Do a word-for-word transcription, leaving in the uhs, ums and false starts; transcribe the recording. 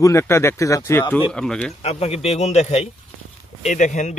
বেগুন একটা দেখতে যাচ্ছি একটু আপনাকে আপনাকে বেগুন দেখাই। এই দেখেন।